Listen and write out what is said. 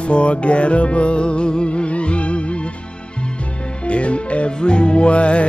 Forgettable in every way.